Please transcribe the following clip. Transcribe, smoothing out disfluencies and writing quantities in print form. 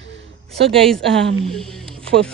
So guys, for